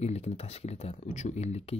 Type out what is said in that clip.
50 ni tashkil etadi. 3:50 ga.